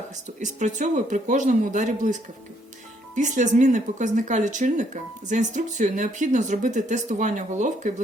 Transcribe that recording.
Захисту і спрацьовує при кожному ударі блискавки. Після зміни показника лічильника за інструкцією необхідно зробити тестування головки.